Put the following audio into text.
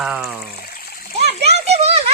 Wow. A beautiful.